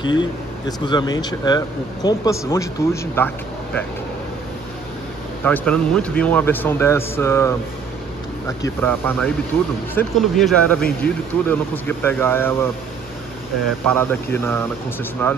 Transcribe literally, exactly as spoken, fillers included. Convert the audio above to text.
Aqui, exclusivamente, é o Compass Longitude Dark Pack. Tava esperando muito vir uma versão dessa aqui pra Parnaíba e tudo. Sempre quando vinha já era vendido e tudo, eu não conseguia pegar ela é, parada aqui na, na concessionária.